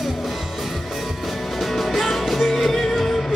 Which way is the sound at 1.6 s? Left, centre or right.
Centre.